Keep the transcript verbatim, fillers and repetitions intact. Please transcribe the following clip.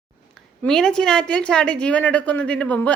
മീനച്ചിലാറ്റിൽ ചാടി ജീവനൊടുക്കുന്നതിന് മുമ്പ്.